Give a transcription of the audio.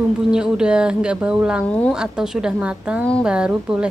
Bumbunya udah nggak bau langu atau sudah matang, baru boleh.